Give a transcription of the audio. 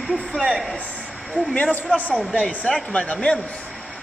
Com flex, com menos furação, 10. Será que vai dar menos?